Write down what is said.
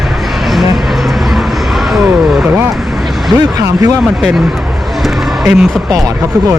นะ โอ้แต่ว่า ด้วยความที่ว่ามันเป็น M Sport ครับทุกคน